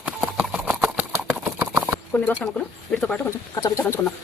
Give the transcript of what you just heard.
కొన్ని దోసకాయ ముక్కలు వీటితో పాటు కొంచెం కచ్చపిచ్చ దంచుకుందాం.